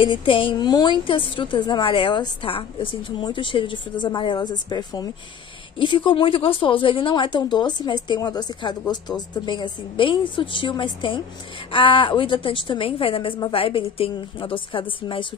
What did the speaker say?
Ele tem muitas frutas amarelas, tá? Eu sinto muito cheiro de frutas amarelas esse perfume. E ficou muito gostoso. Ele não é tão doce, mas tem um adocicado gostoso também, assim, bem sutil, mas tem. O hidratante também vai na mesma vibe, ele tem um adocicado assim mais sutil.